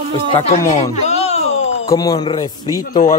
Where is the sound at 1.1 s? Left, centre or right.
Centre.